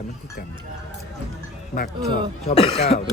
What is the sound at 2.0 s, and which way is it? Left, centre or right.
Speech, centre.